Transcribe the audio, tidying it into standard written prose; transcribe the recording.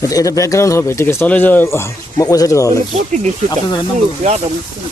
এটা ব্যাকগ্রাউন্ড হবে, ঠিক আছে, তাহলে যে ওই সাইডে যাওয়া লাগবে।